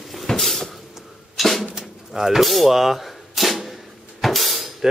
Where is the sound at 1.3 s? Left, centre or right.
Centre.